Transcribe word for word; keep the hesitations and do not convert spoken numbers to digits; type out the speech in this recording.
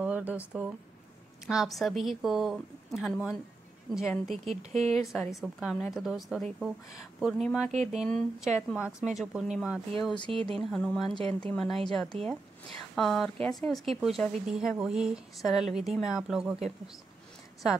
और दोस्तों आप सभी को हनुमान जयंती की ढेर सारी शुभकामनाएं। तो दोस्तों देखो, पूर्णिमा के दिन, चैत मास में जो पूर्णिमा आती है उसी दिन हनुमान जयंती मनाई जाती है। और कैसे उसकी पूजा विधि है वही सरल विधि मैं आप लोगों के साथ।